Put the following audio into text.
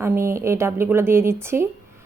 আমি এই ডাবলিগুলো দিয়ে দিচ্ছি।